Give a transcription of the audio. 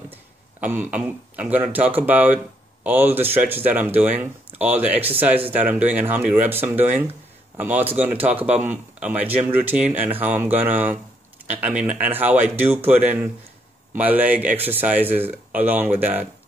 I'm gonna talk about all the stretches that I'm doing, all the exercises that I'm doing, and how many reps I'm doing. I'm also going to talk about my gym routine and how I do put in my leg exercises along with that.